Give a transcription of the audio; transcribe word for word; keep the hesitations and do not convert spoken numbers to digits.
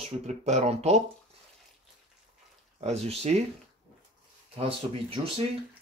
We prepare on top. As you see, it has to be juicy.